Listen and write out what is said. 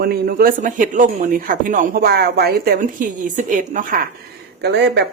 มื้อนี้หนูก็เลยสิมาเฮ็ดลงมื้อนี้ค่ะ พี่น้องเพราะว่าไว้แต่วันที่21เนาะค่ะ ก็เลยแบบ